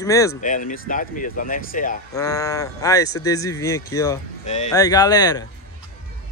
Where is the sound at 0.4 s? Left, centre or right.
Left.